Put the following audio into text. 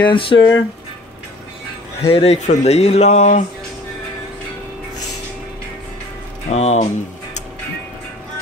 Cancer, headache from the in-law.